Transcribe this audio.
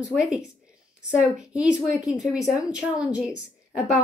with it. So he's working through his own challenges about